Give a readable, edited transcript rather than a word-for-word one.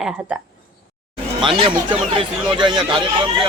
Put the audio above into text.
હતા. માન્ય મુખ્યમંત્રી શ્રીનો જે અહીંયા કાર્યક્રમ છે.